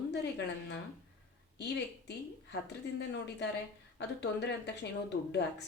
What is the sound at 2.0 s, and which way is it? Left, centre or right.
Speech, left.